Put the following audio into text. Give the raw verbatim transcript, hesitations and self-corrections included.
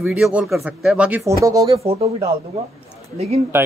Video call कर सकते हैं। बाकी फोटो कहोगे फोटो भी डाल दूंगा, लेकिन।